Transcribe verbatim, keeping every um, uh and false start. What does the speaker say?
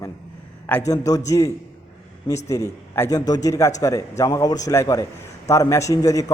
একজন দর্জি মিস্ত্রি, একজন দর্জির কাজ করে, জামা কাপড় সেলাই করে, তার মেশিন যদি।